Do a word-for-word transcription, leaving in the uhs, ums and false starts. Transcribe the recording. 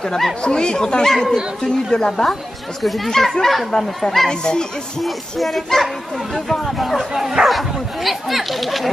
Que la boxeuse, Oui, pourtant je m'étais tenue de là-bas, parce que j'ai dit je suis sûre qu'elle va me faire à l'envers. Et si, et si, si Alex avait été devant la balançoire à côté, elle, elle,